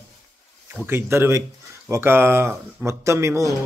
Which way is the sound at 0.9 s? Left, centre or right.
Right.